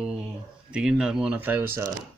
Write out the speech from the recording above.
Tingin na muna tayo sa